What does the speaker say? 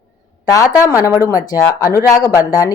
తాత మనవడు మధ్య అనురాగ బంధాన్ని.